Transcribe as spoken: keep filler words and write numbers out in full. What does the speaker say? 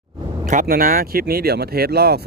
ครับนะนะคลิปนี้เดี๋ยวมา test รอก